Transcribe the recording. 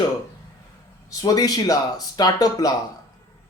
स्वदेशीला, स्टार्टअपला.